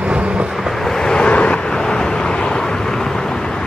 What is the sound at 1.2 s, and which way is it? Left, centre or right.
Vehicle, left.